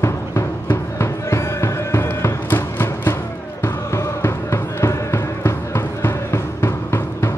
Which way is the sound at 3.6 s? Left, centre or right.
Left.